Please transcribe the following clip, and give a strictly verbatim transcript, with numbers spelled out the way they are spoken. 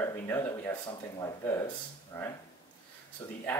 We know that we have something like this, right? So the